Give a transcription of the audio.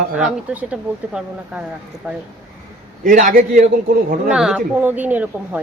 আমি তো সেটা বলতে পারবো না কারা রাখতে পারে। এর আগে কি এরকম কোনো ঘটনা না, ঘটেছিল? কোনোদিন এরকম হয়।